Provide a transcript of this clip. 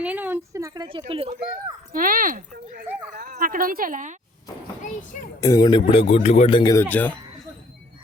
నేను ఉంచుతున్నా అక్కడ చెప్పులు. అక్కడ ఉంచాలా? ఎందుకంటే ఇప్పుడే గుడ్లు కొట్టడానికి ఇది వచ్చా.